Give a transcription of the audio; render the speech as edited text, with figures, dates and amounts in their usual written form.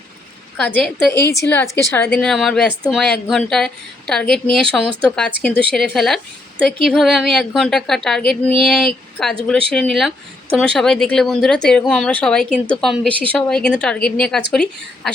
কাজে। তো এই ছিল আজকে সারাদিনের আমার ব্যস্তময় 1 ঘন্টায় টার্গেট নিয়ে সমস্ত কাজ কিন্তু সেরে ফেলার। তো কীভাবে আমি 1 ঘন্টা টার্গেট নিয়ে কাজগুলো সেরে নিলাম তোমরা সবাই দেখলে বন্ধুরা। তো এরকম আমরা সবাই কিন্তু কম বেশি সবাই কিন্তু টার্গেট নিয়ে কাজ করি। আর।